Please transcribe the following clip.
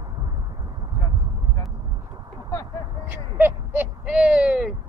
Chance, chance. Hey!